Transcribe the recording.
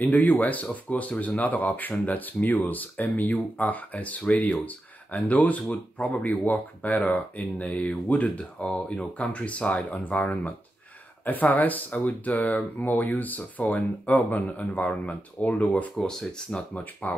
In the US, of course, there is another option, that's MURS, MURS radios. And those would probably work better in a wooded or, you know, countryside environment. FRS, I would more use for an urban environment, although, of course, it's not much power.